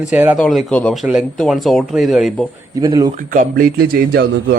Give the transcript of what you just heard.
ചേരാത്ത പോലെ നിൽക്കുന്നു. പക്ഷേ length once alter ചെയ്ത് കഴിയുമ്പോൾ ഇവന്റെ look completely change ആവും. നിങ്ങൾക്ക്.